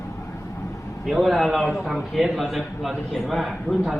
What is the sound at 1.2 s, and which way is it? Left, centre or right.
A man's voice, centre.